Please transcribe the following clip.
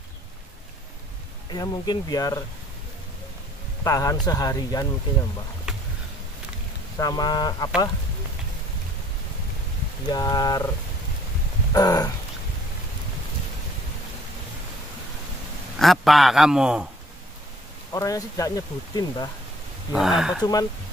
Ya mungkin biar tahan seharian mungkin ya, Mbah. Sama apa? Biar Apa kamu? Orangnya sih tidak nyebutin, Mbah. Biar apa, cuman.